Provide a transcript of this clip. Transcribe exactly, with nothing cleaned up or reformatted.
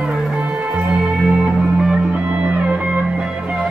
(no speech)